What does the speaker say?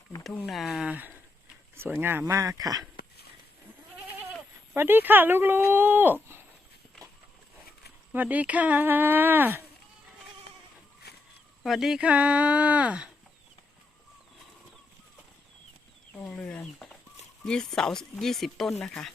เป็นทุ่งนา สวยงามมากค่ะ สวัสดีค่ะลูกๆ สวัสดีค่ะ สวัสดีค่ะ โรงเรือน เสา20ต้นนะคะ